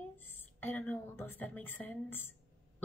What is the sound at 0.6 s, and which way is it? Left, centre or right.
A woman's voice, centre.